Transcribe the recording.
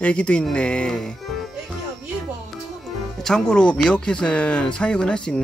애기도 있네. 애기야, 위에 봐. 쳐다보는 거. 참고로 미어캣은 사육은 할 수 있는.